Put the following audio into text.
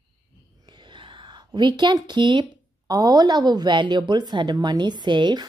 We can keep all our valuables and money safe.